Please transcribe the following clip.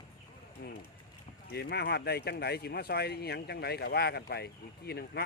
สิมาฮอดได้จังไดสิมาซอยอีหยังจังไดก็ว่ากันไปอีกที่หนึ่งเนาะ